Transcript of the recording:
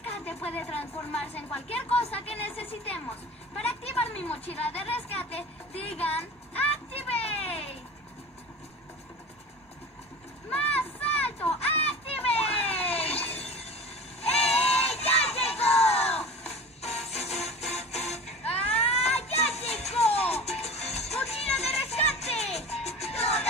Rescate puede transformarse en cualquier cosa que necesitemos. Para activar mi mochila de rescate, digan ¡Activate! ¡Más alto! ¡Activate! ¡Eh! ¡Ya llegó! ¡Ah! ¡Ya llegó! ¡Mochila de rescate!